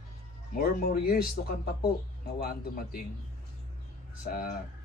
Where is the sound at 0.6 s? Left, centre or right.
Left.